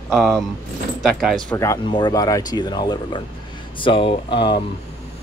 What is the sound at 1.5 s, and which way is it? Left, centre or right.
Speech, centre.